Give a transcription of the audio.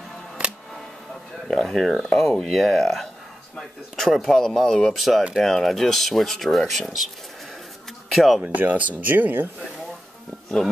Got here, oh yeah, Troy Polamalu upside down. I just switched directions. Calvin Johnson Jr. Little